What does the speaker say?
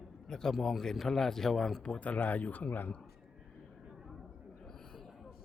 แล้วก็มองเห็นพระราชวังโปตลาอยู่ข้างหลัง